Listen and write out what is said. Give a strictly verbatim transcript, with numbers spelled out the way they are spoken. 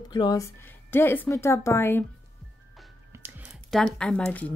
Gloss, der ist mit dabei. Dann einmal die